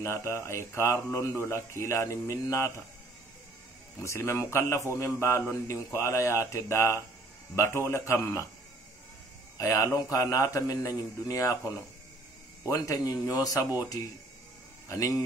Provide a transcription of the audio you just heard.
Naata a ye kaari londoo la kiilaa niŋ miŋ naata. Musilime mukallafoo miŋ be a londiŋ ko Ala ye ate daa batoo le kamma. A ye a loŋ ko a naata miŋ na ɲiŋ duniyaa kono, wo nte ɲiŋ ɲoo saboo ti, aniŋ.